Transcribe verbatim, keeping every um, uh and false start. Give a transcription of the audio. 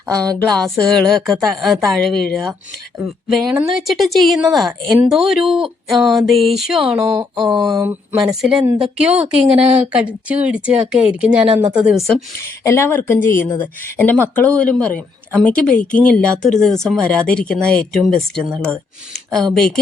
ഗ്ലാസ്സുകളൊക്കെ താഴെ വീഴുക. വേണമെന്ന് വെച്ചിട്ട് ചെയ്യുന്നതാ. എന്തോ ഒരു ദേഷ്യമാണോ, മനസ്സിലെന്തൊക്കെയോ ഒക്കെ ഇങ്ങനെ കടിച്ചു പിടിച്ചൊക്കെ ആയിരിക്കും ഞാൻ അന്നത്തെ ദിവസം എല്ലാ വർക്കും ചെയ്യുന്നത്. എന്റെ മക്കൾ പോലും പറയും, അമ്മയ്ക്ക് ബേക്കിംഗ് ഇല്ലാത്തൊരു ദിവസം വരാതിരിക്കുന്ന ഏറ്റവും ബെസ്റ്റ് എന്നുള്ളത്. ബേക്കിംഗ്.